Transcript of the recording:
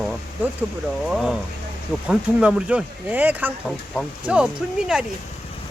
노트북으로. 이거 방풍나물이죠? 예, 강풍. 방풍. 저 불미나리.